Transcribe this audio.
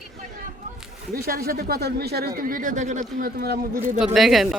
মিশারির সাথে কথা, মিশারি তুমি ভিডিও দেখো না, তুমি তোমার আম্মু ভিডিও তো দেখেন।